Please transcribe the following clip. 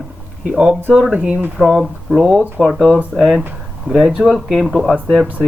He observed him from close quarters and gradually came to accept Sri.